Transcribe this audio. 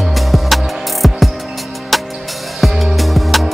(no speech)